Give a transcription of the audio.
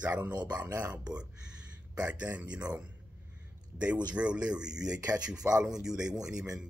I don't know about now, but back then, you know, they was real leery. They catch you following you, they wouldn't even